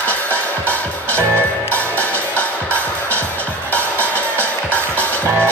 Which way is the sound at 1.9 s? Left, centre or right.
Left.